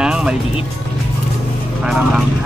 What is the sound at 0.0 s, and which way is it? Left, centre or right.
Music, centre.